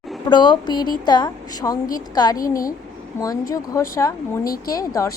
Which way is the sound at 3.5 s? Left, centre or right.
Centre.